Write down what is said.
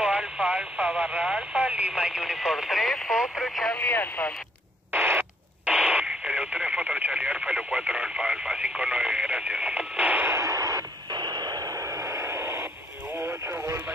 Alfa Alfa barra Alfa, Lima Uniform 3, Foxtrot Charlie Alfa. LU3 Foxtrot Charlie Alfa, LU4 Alfa Alfa 59, gracias. U8 Golf.